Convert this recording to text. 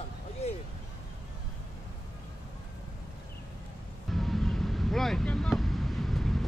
Lagi. Mulai.